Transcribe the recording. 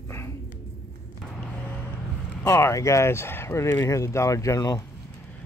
All right, guys, we're leaving here at the Dollar General.